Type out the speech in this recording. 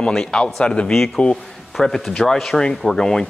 On the outside of the vehicle, prep it to dry shrink. We're going